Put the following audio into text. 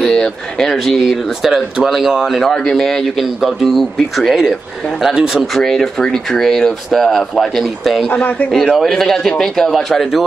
Energy, instead of dwelling on an argument, you can go be creative. And I do some creative, pretty creative stuff, like anything. And I think you know, anything I can think of, I try to do.